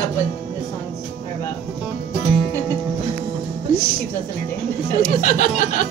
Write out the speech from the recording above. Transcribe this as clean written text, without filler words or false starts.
Up what his songs are about. Keeps us entertained, at least.